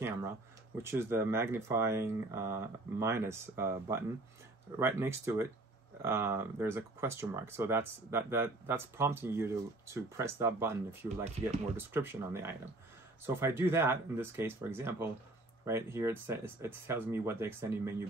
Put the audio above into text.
Camera, which is the magnifying minus button. Right next to it, there's a question mark. So that's prompting you to press that button if you would like to get more description on the item. So if I do that, in this case, for example, right here it tells me what the extended menu.